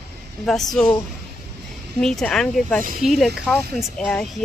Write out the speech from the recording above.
Was so Miete angeht, weil viele kaufen es eher hier.